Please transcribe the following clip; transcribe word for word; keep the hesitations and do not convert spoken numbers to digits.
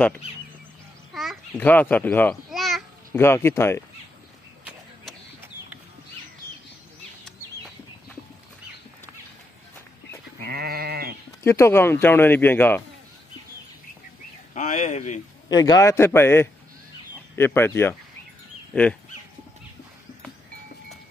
सट घा सट घा घा कितना है? कितो काम चावण नहीं पिया घा। हाँ ये है भी। ये घा इथे पए, ये पए तिया ये।